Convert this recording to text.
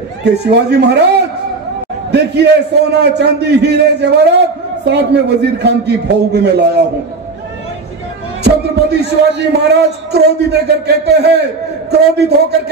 कि शिवाजी महाराज देखिए, सोना चांदी हीरे जवाहरात, साथ में वजीर खान की बहू भी मैं लाया हूं। छत्रपति शिवाजी महाराज क्रोधित होकर कहते हैं, क्रोधित होकर।